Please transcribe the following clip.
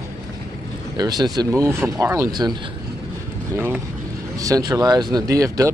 Ever since it moved from Arlington, you know, centralized in the DFW.